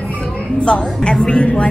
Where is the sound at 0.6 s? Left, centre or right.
Centre.